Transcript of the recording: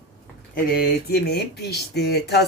Evet, yemeğim pişti. Tas.